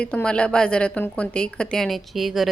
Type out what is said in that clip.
तुम्हाला बाजारातून कोणतेही खते आणण्याची गरज.